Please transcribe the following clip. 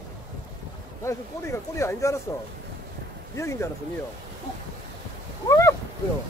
나는 그 꼬리가 꼬리 아닌 줄 알았어. 미역인 줄 알았어, 미역. 왜요?